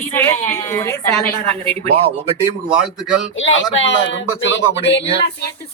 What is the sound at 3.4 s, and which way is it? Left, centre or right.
Speech, left.